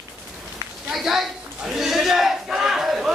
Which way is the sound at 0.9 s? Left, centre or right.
Centre.